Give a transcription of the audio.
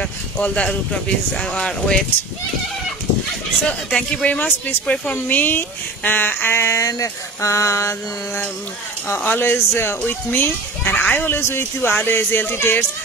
All the rooftop is are wet. So thank you very much. Please pray for me and always with me, and I always with you, always LT dates.